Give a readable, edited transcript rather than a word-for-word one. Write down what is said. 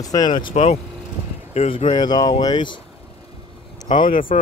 Fan Expo. It was great as always. I was.